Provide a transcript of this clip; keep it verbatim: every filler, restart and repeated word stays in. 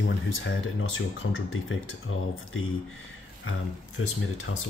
Anyone who's had an osteochondral defect of the um, first metatarsal.